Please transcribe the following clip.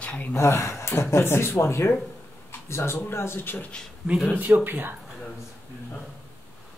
China. But this one here is as old as the church, made in Ethiopia.